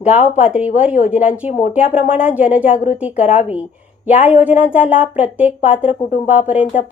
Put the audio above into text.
गाव पातळीवर योजनांची मोठ्या प्रमाणात जनजागृती करावी. या योजनांचा लाभ प्रत्येक पात्र कुटुंबापर्यंत.